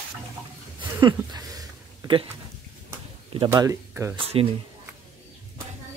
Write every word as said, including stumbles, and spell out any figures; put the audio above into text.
Oke, kita balik ke sini.